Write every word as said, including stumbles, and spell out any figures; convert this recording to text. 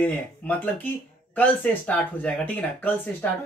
मतलब कि कल से स्टार्ट हो जाएगा, ठीक है ना, कल से स्टार्ट।